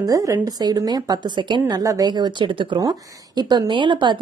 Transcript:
வந்து ரெண்டு சைடுமே 10 செகண்ட் நல்லா வேக வச்சு எடுத்துக்கிறோம். இப்போ மேலே.